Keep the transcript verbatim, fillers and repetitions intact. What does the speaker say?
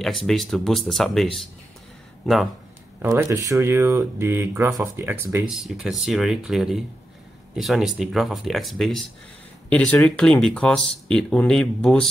XBass to boost the sub bass. Now, I would like to show you the graph of the XBass. You can see very clearly. This one is the graph of the XBass. It is very clean because it only boosts.